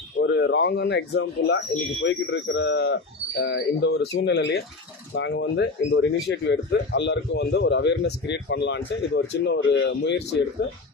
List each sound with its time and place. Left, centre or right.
0.2 s speech: left